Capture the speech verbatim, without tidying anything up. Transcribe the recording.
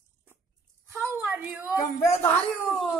How are you? Come where are you?